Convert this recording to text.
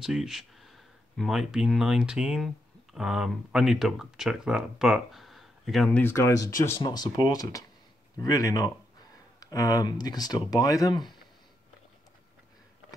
Each. Might be 19. I need to double check that, but again, these guys are just not supported. Really not. You can still buy them.